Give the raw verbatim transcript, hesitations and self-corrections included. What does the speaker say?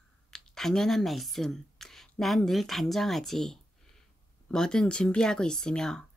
당연한 말씀. 난 늘 단정하지. 뭐든 준비하고 있으며.